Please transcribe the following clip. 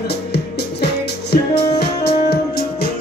It takes time to.